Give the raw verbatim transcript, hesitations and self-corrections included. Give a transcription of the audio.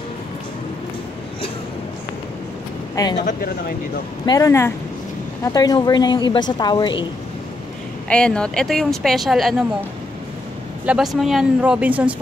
Ayan, May nakatira na ngayon dito. Meron na. Na-turnover na yung iba sa Tower A. Ayan no. Ito yung special ano mo. Labas mo niyan, Robinsons.